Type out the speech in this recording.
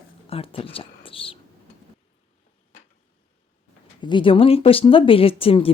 Artıracaktır. Videomun ilk başında belirttiğim gibi.